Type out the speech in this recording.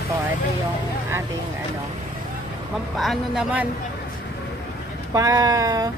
Ito yung ating ano. Ma'am, paano naman? Pa.